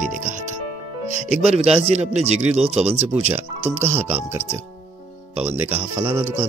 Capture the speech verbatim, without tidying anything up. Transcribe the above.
ने कहा था। एक बार विकास जी ने अपने जिगरी दोस्त पवन से पूछा, तुम कहाँ काम करते हो? पवन ने कहा, फलाना दुकान।